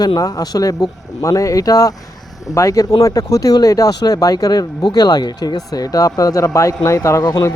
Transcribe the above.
না আসলে বুক, মানে এটা বাইকের কোনো একটা ক্ষতি হলে এটা আসলে বাইকারের বুকে লাগে, ঠিক আছে? এটা আপনারা যারা বাইক নাই তারা কখনোই।